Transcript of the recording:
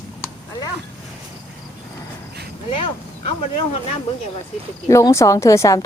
มาแล้ว มาแล้ว เอามาเร็ว หดน้ำเบิ่ง จังว่าสิไปกิน ลงสองเทื่อสาม